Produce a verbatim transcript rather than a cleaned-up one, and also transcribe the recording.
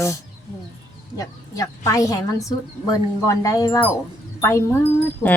อยากอยากไปให้มันสุดเบิ่นบอนได้เว้าไปมืด.